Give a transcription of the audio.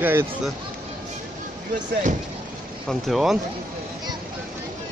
Пантеон.